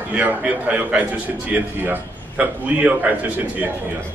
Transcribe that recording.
两边它要盖这些阶梯啊，它故意要盖这些阶梯啊。